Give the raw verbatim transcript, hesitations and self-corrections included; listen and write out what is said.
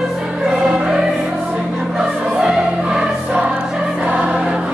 Singing my song.